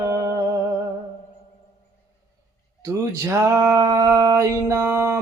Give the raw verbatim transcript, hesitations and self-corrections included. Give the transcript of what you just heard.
तुझ्या.